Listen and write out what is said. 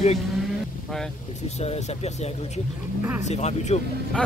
Ouais. Parce que sa père, c'est un Grutchek. C'est vrai budget. Ah,